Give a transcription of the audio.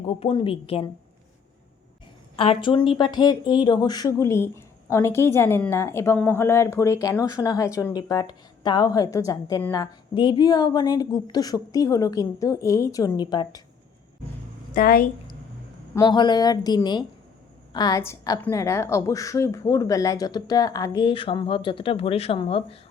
গোপন বিজ্ঞান। আর চণ্ডীপাঠের এই রহস্যগুলি অনেকেই জানেন না এবং মহালয়ার ভোরে কেন শোনা হয় চণ্ডীপাঠ তাও হয়তো জানতেন না। দেবী আহ্বানের গুপ্ত শক্তি হলো কিন্তু এই চণ্ডীপাঠ। তাই মহালয়ার দিনে আজ আপনারা অবশ্যই ভোরবেলায় যতটা আগে সম্ভব, যতটা ভোরে সম্ভব।